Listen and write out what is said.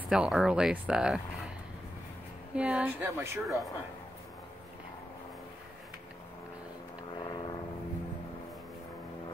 Still early, so. Yeah. I should have my shirt off, huh?